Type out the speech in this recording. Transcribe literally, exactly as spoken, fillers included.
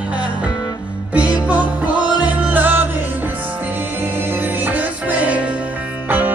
People fall in love in mysterious ways.